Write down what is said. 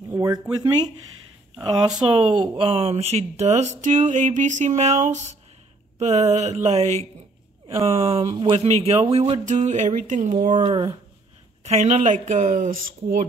Work with me. Also, she does do ABCmouse, but like with Miguel, we would do everything more kind of like a school